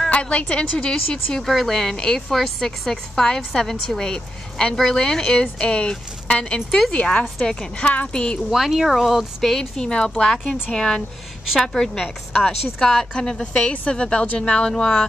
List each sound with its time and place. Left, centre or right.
0.1 s speech: left
1.4 s a woman's voice: centre
7.8 s speech: left
8.5 s a woman's voice: centre
12.3 s speech: left
12.7 s a woman's voice: centre